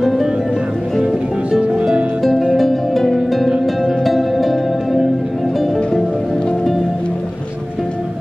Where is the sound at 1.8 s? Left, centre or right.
Right.